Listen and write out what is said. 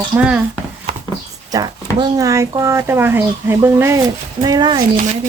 อกมา จะเบิ่งง่ายก็แต่ว่าให้เบิ่งในไลน์นี่หมายถึง